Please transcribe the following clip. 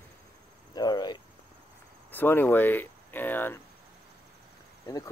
All right. So anyway, and in the